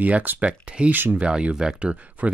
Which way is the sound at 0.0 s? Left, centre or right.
Right.